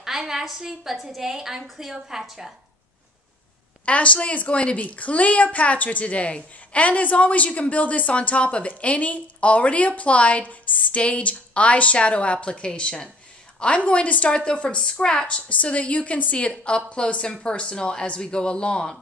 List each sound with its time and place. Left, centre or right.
0.0 s a woman's voice: centre
3.8 s a woman's voice: left